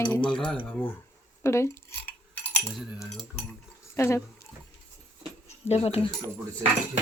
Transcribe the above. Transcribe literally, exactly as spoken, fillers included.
रुमाल राहिला का मग? कुठे? कसं दे पाठवून. कपडे चेंज.